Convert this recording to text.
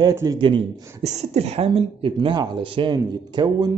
للجنين. الست الحامل ابنها علشان يتكون.